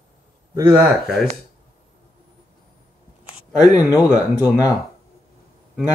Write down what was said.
Look at that, guys. I didn't know that until now.